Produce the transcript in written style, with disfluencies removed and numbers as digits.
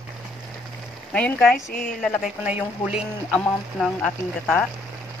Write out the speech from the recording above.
Ngayon guys, ilalagay ko na yung huling amount ng ating gata.